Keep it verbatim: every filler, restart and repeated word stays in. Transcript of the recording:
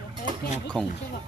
Mua khổng.